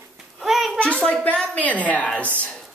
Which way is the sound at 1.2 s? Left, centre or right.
Left.